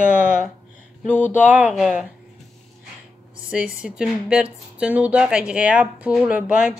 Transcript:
L'odeur, c'est une odeur agréable pour le bain.